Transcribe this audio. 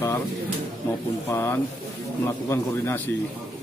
Maupun PAN melakukan koordinasi.